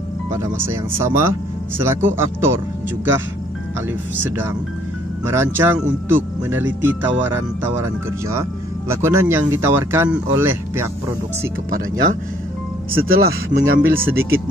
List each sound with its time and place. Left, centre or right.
1.0 s speech: centre
5.2 s speech: centre
11.7 s speech: right